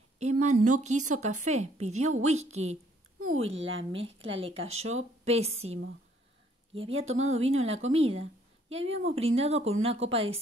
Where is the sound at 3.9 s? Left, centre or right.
Right.